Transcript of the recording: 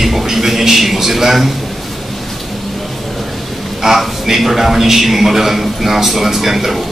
Nejoblíbenějším vozidlem a nejprodávanějším modelem na slovenském trhu.